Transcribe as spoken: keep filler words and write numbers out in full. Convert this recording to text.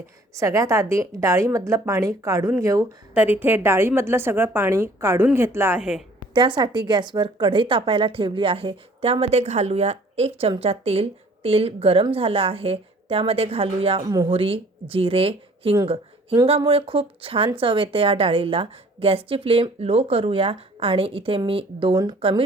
सगळ्यात आधी डाळीमधलं पाणी काढून घेऊ. तर इथे डाळीमधलं सगळं पाणी काढून घेतलं आहे. त्यासाठी गॅसवर कढई तापायला ठेवली आहे. त्यामध्ये घालूया एक चमचा तेल. तेल गरम झालं आहे. त्यामध्ये घालूया मोहरी, जिरे, हिंग. हिंगामुळे खूप छान चव येते या डाळीला. गॅसची फ्लेम लो करूया आणि इथे मी दोन कमी.